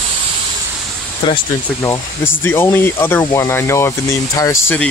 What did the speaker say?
Pedestrian signal. This is the only other one I know of in the entire city.